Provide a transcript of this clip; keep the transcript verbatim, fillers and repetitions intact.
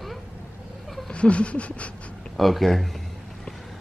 Okay.